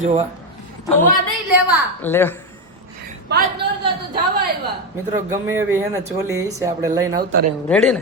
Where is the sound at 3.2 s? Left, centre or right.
Right.